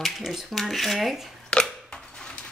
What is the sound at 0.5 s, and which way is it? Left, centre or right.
Speech, centre.